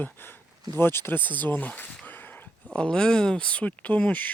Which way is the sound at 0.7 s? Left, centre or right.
Left.